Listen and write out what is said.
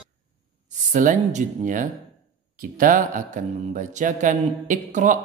Selanjutnya kita akan membacakan Iqra.